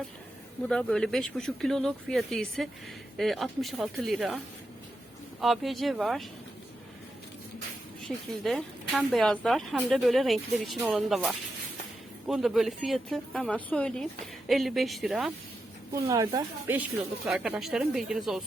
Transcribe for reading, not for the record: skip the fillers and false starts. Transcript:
Bu da böyle 5,5 kiloluk, fiyatı ise 66 lira. APC var. Bu şekilde hem beyazlar hem de böyle renkler için olanı da var. Bunu da böyle fiyatı hemen söyleyeyim. 55 lira. Bunlar da 5 kiloluk arkadaşlarım, bilginiz olsun.